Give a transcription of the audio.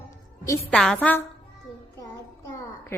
있어서. 있어서.